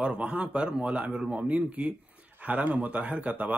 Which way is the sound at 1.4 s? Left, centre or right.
Right.